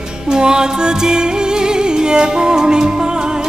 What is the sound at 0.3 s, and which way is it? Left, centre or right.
Music, centre.